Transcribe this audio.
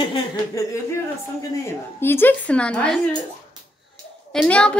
Ben ölüyorum gene yemem. Yiyeceksin anne. Hayır. E ne yap?